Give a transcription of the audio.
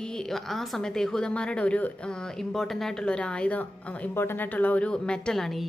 ആ സമയത്ത് യഹൂദന്മാരുടെ ഒരു ഇമ്പോർട്ടന്റ് ആയിട്ടുള്ള ഒരു ആയുധം, ഇമ്പോർട്ടന്റ് ആയിട്ടുള്ള ഒരു മെറ്റലാണ് ഈ.